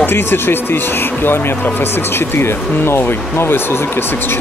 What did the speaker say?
36 тысяч километров, SX4, новый Suzuki SX4.